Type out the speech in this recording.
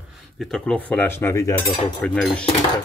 Itt a klopfolásnál vigyázzatok, hogy ne üssétek.